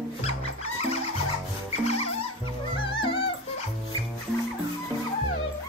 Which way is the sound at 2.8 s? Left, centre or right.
Centre.